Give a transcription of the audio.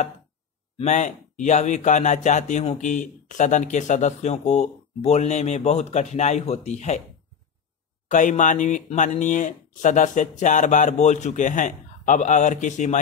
मैं यह भी कहना चाहती हूं कि सदन के सदस्यों को बोलने में बहुत कठिनाई होती है। कई माननीय सदस्य 4 बार बोल चुके हैं। अब अगर किसी।